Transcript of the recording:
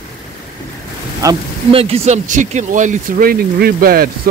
I'm making some chicken while it's raining real bad. So.